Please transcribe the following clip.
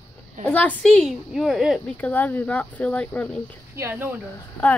As I see you, you are it because I do not feel like running. Yeah, no one does.